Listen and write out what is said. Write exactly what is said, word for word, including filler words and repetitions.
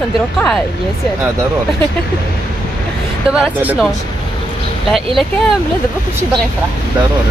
نديرو قاعة عائلية سير. آه ضروري. دابا عرفتي شنو؟ العائلة كاملة دابا كلشي باغي يفرح. ضروري.